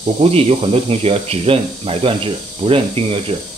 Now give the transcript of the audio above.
我估计有很多同学只认买断制，不认订阅制。